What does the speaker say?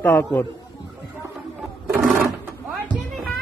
Takot.